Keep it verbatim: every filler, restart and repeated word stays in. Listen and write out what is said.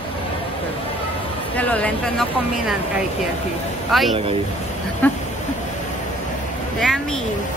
Que los lentes no combinan. Ay, sí, así. Ay. Vean mi.